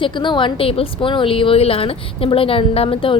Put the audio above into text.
ചേക്കുന്ന 1 table spoon olive ഓയിലാണ്. നമ്മൾ രണ്ടാമത്തെ.